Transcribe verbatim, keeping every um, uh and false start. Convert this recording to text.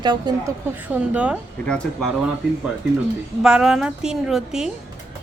এটাও কিন্তু খুব সুন্দর। এটা আছে বারো আনা তিন পয়- তিন রত্তি। বারো আনা তিন রতি।